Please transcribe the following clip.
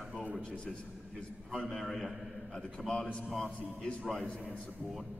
Which is his home area. The Kemalist Party is rising in support.